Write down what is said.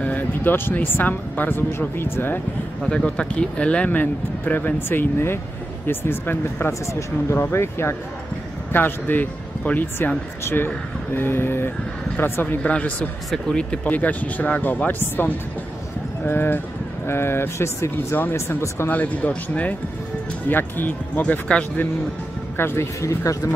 Widoczny i sam bardzo dużo widzę, dlatego taki element prewencyjny jest niezbędny w pracy służb mundurowych. Jak każdy policjant czy pracownik branży security pobiegać niż reagować. Stąd wszyscy widzą, jestem doskonale widoczny, jaki mogę w każdej chwili, w każdym